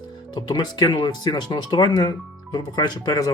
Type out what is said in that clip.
Тобто ми скинули всі наші налаштування, грубо кажучи, перезавантажили.